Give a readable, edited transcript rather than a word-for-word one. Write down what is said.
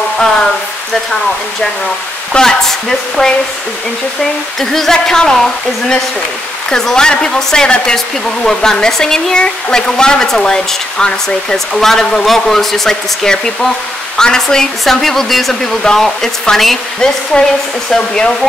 Of the tunnel in general. But this place is interesting. The Hoosac Tunnel is a mystery because a lot of people say that there's people who have gone missing in here. Like, a lot of it's alleged, honestly, because a lot of the locals just like to scare people. Honestly, some people do, some people don't. It's funny. This place is so beautiful.